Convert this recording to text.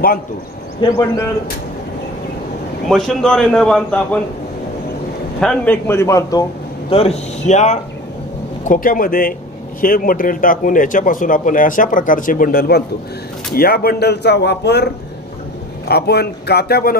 बांधतो. हे बंडल मशीनद्वारे न बांधता आपण हँडमेकमध्ये बांधतो. तर ह्या खोक्यामध्ये हे मटेरियल टाकून याच्यापासून आपण अशा प्रकारचे बंडल बांधतो. या बंडलचा वापर आपण कात्या बनव.